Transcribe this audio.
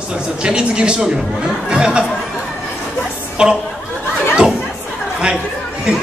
県立岐阜商業の方ね。このドン。はい。